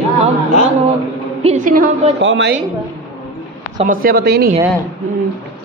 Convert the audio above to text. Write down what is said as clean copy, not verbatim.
हम पिलसिन हम। कौन आई समस्या बताई नहीं है।